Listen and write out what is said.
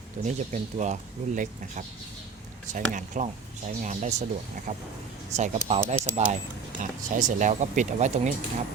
ตัวนี้จะเป็นตัวรุ่นเล็กนะครับ ใช้งานคล่องใช้งานได้สะดวกนะครับ ใส่กระเป๋าได้สบายใช้เสร็จแล้วก็ปิดเอาไว้ตรงนี้นะครับ